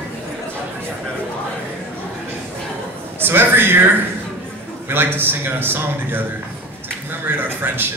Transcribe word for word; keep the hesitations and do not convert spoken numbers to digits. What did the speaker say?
So every year, we like to sing a song together to commemorate our friendship.